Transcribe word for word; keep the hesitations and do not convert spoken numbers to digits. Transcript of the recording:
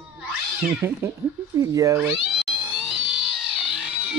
Yaway.